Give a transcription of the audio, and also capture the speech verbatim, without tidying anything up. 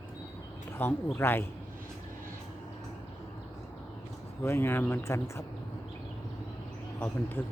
ทองอุไร สวยงามเหมือนกันครับ ขอบันทึก